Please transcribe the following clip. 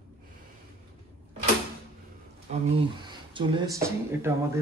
আমি চলে এসেছি, এটা আমাদের।